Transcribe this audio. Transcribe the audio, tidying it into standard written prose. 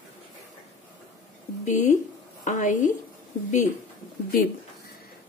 B I B, bib.